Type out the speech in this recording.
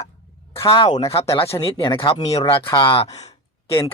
ข้าวนะครับแต่ละชนิดเนี่ยนะครับมีราคา เกณฑ์